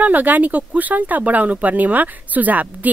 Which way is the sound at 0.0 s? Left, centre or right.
Right.